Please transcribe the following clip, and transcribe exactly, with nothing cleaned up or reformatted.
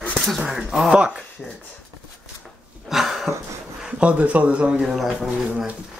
Doesn't matter. Oh, Fuck. Shit. Hold this, hold this. I'm gonna get a knife. I'm gonna get a knife.